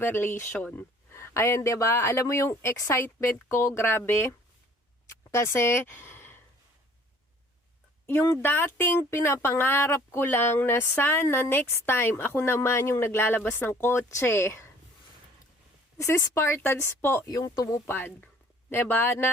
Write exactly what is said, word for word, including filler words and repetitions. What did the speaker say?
Revelation. Ayan, 'di ba? Alam mo yung excitement ko, grabe. Kasi yung dating pinapangarap ko lang na sana next time ako naman yung naglalabas ng kotse. Si Spartans po yung tumupad. 'Di ba? Na.